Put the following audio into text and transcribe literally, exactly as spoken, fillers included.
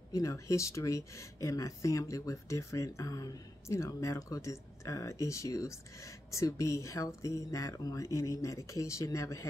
You know, history in my family with different, um, you know, medical uh, issues, to be healthy, not on any medication, never had.